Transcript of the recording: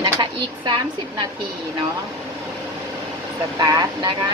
นะคะ อีก 30 นาทีเนาะ สตาร์ทนะคะ